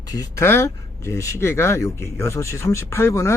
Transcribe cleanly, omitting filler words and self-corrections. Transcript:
디지털 이제 시계가 여기 6시 38분을.